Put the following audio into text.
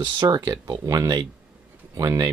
The circuit, but when they